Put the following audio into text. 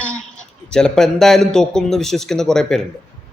ചിലപ്പോൾ എന്തായാലും തോക്കും എന്ന് വിശ്വസിക്കുന്ന കുറേ പേരുണ്ട്.